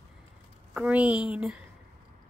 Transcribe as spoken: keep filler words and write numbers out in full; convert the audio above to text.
Green.